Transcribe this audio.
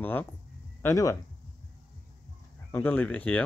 Anyway, I'm going to leave it here.